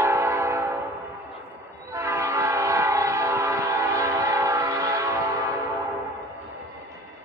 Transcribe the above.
(no speech)